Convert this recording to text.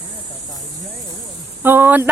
Oo,